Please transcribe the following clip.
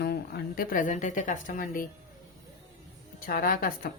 అంటే ప్రజెంట్ అయితే కష్టం అండి, చాలా కష్టం.